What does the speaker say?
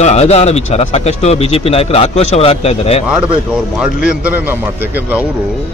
ಅನುದಾನ ವಿಚಾರ ಸಾಕಷ್ಟು ಬಿಜೆಪಿ ನಾಯಕರು ಆಕ್ರೋಶ ಹೊರಹಾಕ್ತಾ ಇದ್ದಾರೆ. ಮಾಡ್ಬೇಕು, ಅವ್ರು ಮಾಡ್ಲಿ ಅಂತಾನೆ ನಾವು ಮಾಡ್ತೇವೆ. ಯಾಕೆಂದ್ರೆ ಅವರು.